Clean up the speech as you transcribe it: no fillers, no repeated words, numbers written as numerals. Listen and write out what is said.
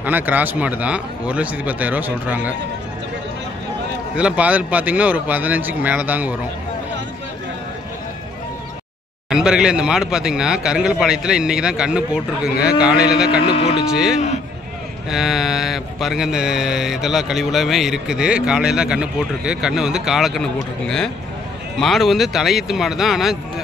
ஆனால் கிராஸ் மாடு தான். 1,10,000 ரூபா சொல்கிறாங்க. இதெல்லாம் பாதல் பார்த்தீங்கன்னா ஒரு 15க்கு மேலே தாங்க வரும். நண்பர்களே, இந்த மாடு பார்த்தீங்கன்னா கருங்கல்பாளையத்தில் இன்றைக்கி தான் கன்று போட்டிருக்குங்க. காலையில் தான் கன்று போட்டுச்சு. பாருங்கள், இந்த இதெல்லாம் கழிவுலாமே இருக்குது. காலையில் தான் கன்று போட்டிருக்கு. கன்று வந்து காலக்கன்று போட்டிருக்குங்க. மாடு வந்து தலையீத்து மாடு தான். ஆனால்